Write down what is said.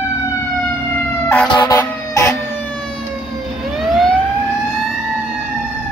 (no speech)